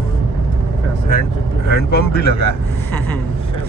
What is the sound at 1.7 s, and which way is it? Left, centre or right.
Speech, left.